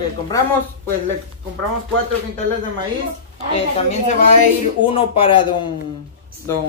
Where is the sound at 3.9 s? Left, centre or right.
Left.